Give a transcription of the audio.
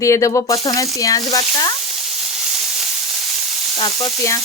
দিয়ে দেবো প্রথমে পেঁয়াজ বাটা, তারপর পেঁয়াজ।